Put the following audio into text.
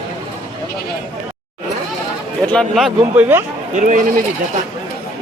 ఎట్లా అంటున్నా గుంపు ఇవి? 28 జత.